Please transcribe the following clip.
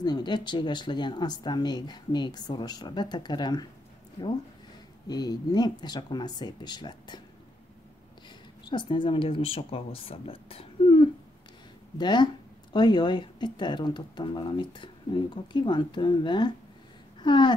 Hogy egységes legyen, aztán még szorosra betekerem. Jó? Így, és akkor már szép is lett. És azt nézem, hogy ez most sokkal hosszabb lett. De, ajjaj, itt elrontottam valamit. Mondjuk, ha ki van tömve, hát.